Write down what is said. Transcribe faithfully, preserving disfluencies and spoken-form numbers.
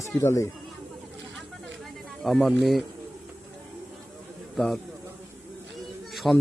হসপিটালে আমার মেয়ে তার।